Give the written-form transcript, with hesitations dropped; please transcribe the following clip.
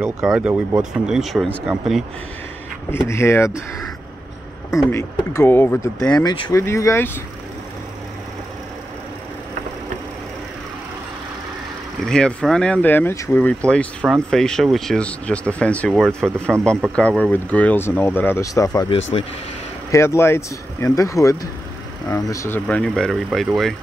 Car that we bought from the insurance company. It had, let me go over the damage with you guys. It had front end damage. We replaced front fascia, which is just a fancy word for the front bumper cover with grills and all that other stuff, obviously. Headlights and the hood. This is a brand new battery, by the way.